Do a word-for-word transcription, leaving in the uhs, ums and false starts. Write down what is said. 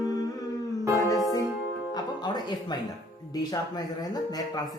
മനസ്സിൻ. അപ്പം അവിടെ F minor, D sharp മേജറിൽ നിന്ന് നേരെ ട്രാൻസിറ്റ്.